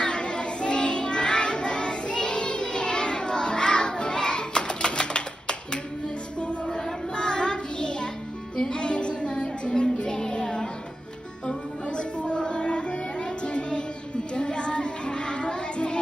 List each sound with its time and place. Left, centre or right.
0.0 s child singing: left
8.5 s music: left
11.8 s music: left
14.3 s child singing: left